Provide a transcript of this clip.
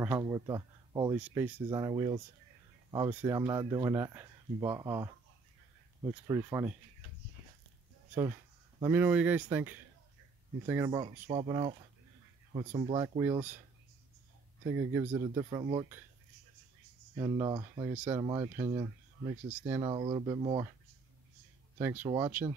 Around with all these spaces on our wheels. Obviously I'm not doing that, but looks pretty funny. So let me know what you guys think. I'm thinking about swapping out with some black wheels. I think it gives it a different look, and like I said, in my opinion, it makes it stand out a little bit more. Thanks for watching.